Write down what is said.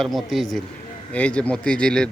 মতিঝিল, এই যে মতিঝিলের।